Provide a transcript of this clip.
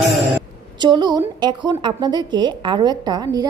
চলুন এখন আপনাদেরকে আরও একটা।